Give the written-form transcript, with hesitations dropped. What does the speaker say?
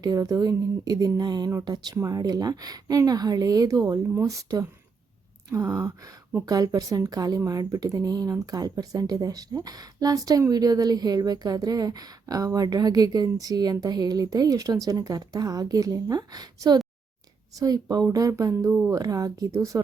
ಇರೋದು. ಇದನ್ನು ಏನು ಟಚ್ ಮಾಡಿಲ್ಲ. ಆ್ಯಂಡ್ ಹಳೇದು ಆಲ್ಮೋಸ್ಟ್ 0.75% ಖಾಲಿ ಮಾಡಿಬಿಟ್ಟಿದ್ದೀನಿ, ಇನ್ನೊಂದು 0.25% ಇದೆ ಅಷ್ಟೇ. ಲಾಸ್ಟ್ ಟೈಮ್ ವೀಡಿಯೋದಲ್ಲಿ ಹೇಳಬೇಕಾದ್ರೆ ವಡ್ರಾಗಿ ಗಂಜಿ ಅಂತ ಹೇಳಿದ್ದೆ, ಎಷ್ಟೊಂದು ಜನಕ್ಕೆ ಅರ್ಥ ಆಗಿರಲಿಲ್ಲ. ಸೊ ಈ ಪೌಡರ್ ಬಂದು ರಾಗಿದು. ಸೊ.